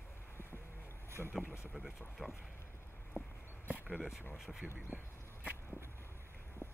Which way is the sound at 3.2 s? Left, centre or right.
Left.